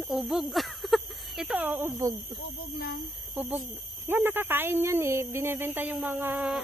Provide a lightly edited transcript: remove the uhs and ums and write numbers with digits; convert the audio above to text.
Ubog. Ito oh, ubog. Ubog na. Ubog. Yan, nakakain yan eh. Binebenta yung mga